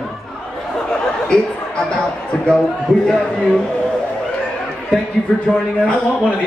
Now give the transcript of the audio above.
It's about to go. We love you. Thank you for joining us. I want one of these.